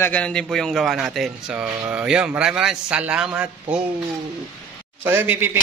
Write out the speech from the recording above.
Ganun din po yung gawa natin. So, yun. Maraming maraming salamat po. So, yun, may pipick.